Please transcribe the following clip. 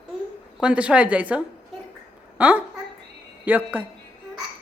कोणत्या शाळेत जायचं? हां, एक काय?